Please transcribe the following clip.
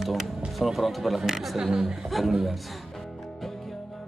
Sono pronto per la conquista dell'universo.